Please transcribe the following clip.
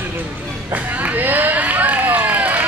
Beautiful.